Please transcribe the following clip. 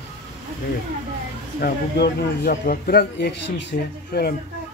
Evet. Ya bu gördüğünüz yaprak biraz ekşimsi. Şöyle.